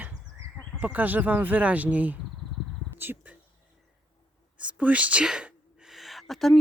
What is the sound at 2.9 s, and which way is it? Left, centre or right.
Bird, right.